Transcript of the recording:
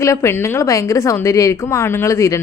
പെണ്ണുങ്ങൾ ഭയങ്കര സൗന്ദര്യമായിരിക്കും, ആണുങ്ങൾ തീരെ.